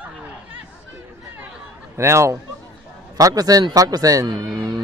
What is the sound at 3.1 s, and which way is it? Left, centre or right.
A man's voice, right.